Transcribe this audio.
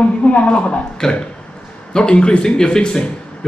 Increasing angle of attack. Correct. Not increasing, we are fixing.